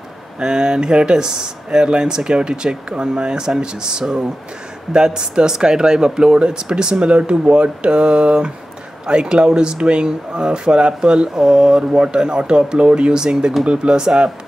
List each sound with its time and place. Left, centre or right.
0.4 s speech: right